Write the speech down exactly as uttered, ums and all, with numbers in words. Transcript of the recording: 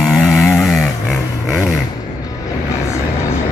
(no speech)